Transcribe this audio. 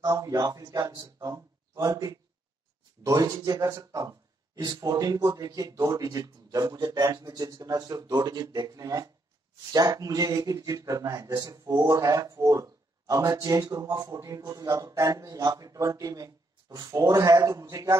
हूँ या फिर क्या लिख सकता हूँ 20, दो ही चीजें कर सकता हूँ। इस 14 को देखिए दो डिजिट, जब मुझे टेंस में चेंज करना है सिर्फ दो डिजिट देखने हैं, चेक मुझे एक ही डिजिट करना है। जैसे 4 है 4, अब मैं चेंज करूंगा 14 को तो या तो 10 में या फिर 20 में, तो 4 है तो मुझे क्या